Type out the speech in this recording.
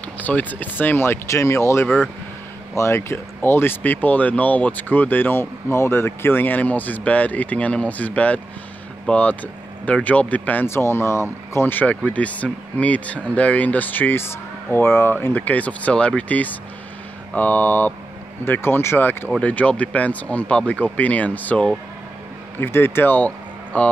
So it's same like Jamie Oliver, like all these people that know what's good, they don't know that killing animals is bad, eating animals is bad, but their job depends on contract with these meat and dairy industries, or in the case of celebrities, their contract or their job depends on public opinion. So if they tell